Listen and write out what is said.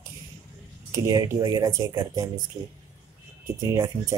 Clarity वगैरह check करते हैं हम इसकी कितनी रखनी चाहिए।